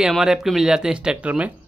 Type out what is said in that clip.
MRF के मिल जाते हैं इस ट्रैक्टर में।